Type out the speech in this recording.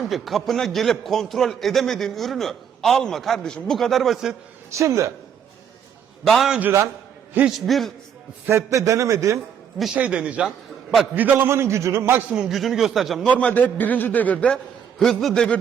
Ki kapına gelip kontrol edemediğin ürünü alma kardeşim. Bu kadar basit. Şimdi daha önceden hiçbir sette denemediğim bir şey deneyeceğim. Bak, vidalamanın gücünü, maksimum gücünü göstereceğim. Normalde hep birinci devirde, hızlı devirde.